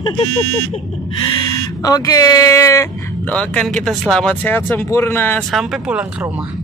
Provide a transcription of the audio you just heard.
Oke, doakan kita selamat, sehat, sempurna sampai pulang ke rumah.